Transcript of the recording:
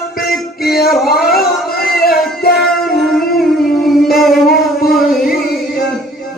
ربك راضية مرضية.